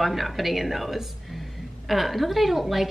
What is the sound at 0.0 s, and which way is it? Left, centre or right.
A woman's voice, centre.